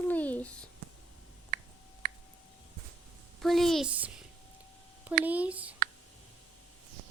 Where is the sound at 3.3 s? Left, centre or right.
Centre.